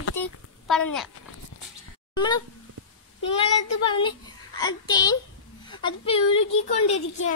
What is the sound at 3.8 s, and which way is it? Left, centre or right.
A child's voice, centre.